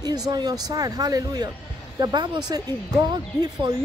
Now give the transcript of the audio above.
is on your side. Hallelujah. The Bible says, if God be for you,